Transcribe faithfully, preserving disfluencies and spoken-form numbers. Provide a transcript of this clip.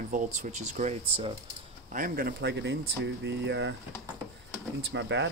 Volts, which is great. So I am gonna plug it into the uh, into my battery.